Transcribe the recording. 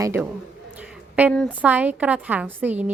ให้ดู เป็นไซส์กระถาง4